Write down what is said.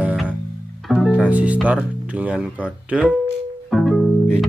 Transistor dengan kode.